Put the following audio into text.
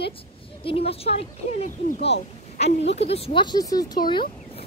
It, then you must try to kill it in goal. And look at this, watch this tutorial.